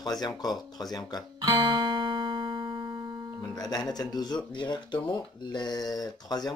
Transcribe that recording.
Troisième corde, troisième corde. من بعد هنا تندوزو directement لل troisième.